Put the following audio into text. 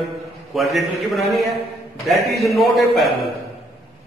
Quadrilateral की बनानी है, that is not a parallel.